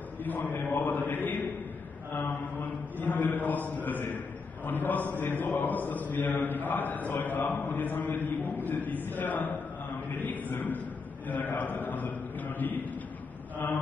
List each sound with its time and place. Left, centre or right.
0.2 s a man's voice: left